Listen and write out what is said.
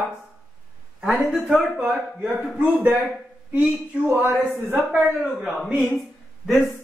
And in the third part, you have to prove that PQRS is a parallelogram, means this